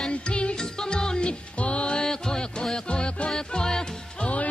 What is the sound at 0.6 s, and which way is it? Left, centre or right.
Music, centre.